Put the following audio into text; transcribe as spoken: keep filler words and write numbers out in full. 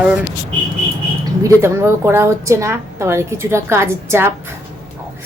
কারণ ভিডিও তেমনভাবে করা হচ্ছে না, তারপরে কিছুটা কাজের চাপ।